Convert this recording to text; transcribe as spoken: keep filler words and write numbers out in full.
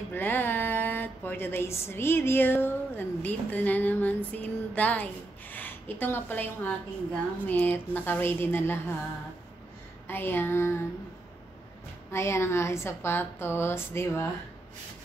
Vlog for today's video. Nandito na naman si Inday. Ito nga pala yung aking gamit. Naka-ready na lahat. Ayan. Ayan ang aking sapatos, di ba?